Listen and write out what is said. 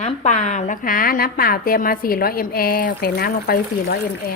น้ำเปล่านะคะ น้ำเปล่าเตรียมมา 400 ml ใส่น้ำลงไป 400 ml.